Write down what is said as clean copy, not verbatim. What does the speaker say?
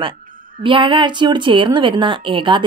വ്യാഴാഴ്ചയോട് ചേർന്ന് വരുന്ന ഏകാദശി.